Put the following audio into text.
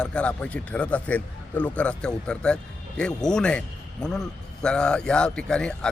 सरकार अपयशी ठरत असेल तर लोक रस्त्यावर उतरत आहेत. ते होऊ नये म्हणून या ठिकाणी.